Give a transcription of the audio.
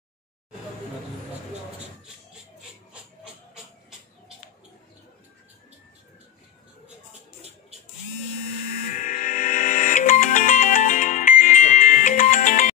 (no speech)